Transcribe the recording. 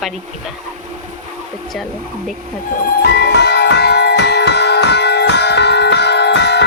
পারি কিনা। তো চলো দেখতে থাকো।